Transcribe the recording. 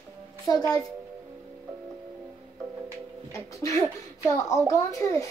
So guys, so I'll go into the